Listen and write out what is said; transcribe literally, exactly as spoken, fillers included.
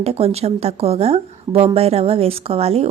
అంటే కొంచెం తక్కువగా బొంబాయి రవ్వ వేసుకోవాలి.